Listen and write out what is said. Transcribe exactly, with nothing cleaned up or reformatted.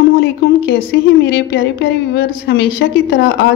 अस्सलामुअलैकुम, कैसे हैं मेरे प्यारे प्यारे व्यूअर्स। हमेशा की तरह आज।